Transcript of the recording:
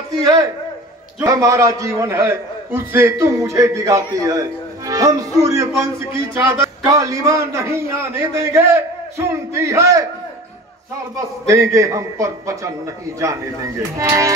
है जो हमारा जीवन है उससे तू मुझे डिगाती है। हम सूर्य वंश की चादर कालिमा नहीं आने देंगे, सुनती है? सर्वस्व देंगे हम पर वचन नहीं जाने देंगे।